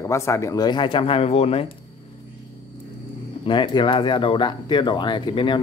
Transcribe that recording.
Các bác sạc điện lưới 220V đấy. Đấy thì laser đầu đạn tia đỏ này thì bên em.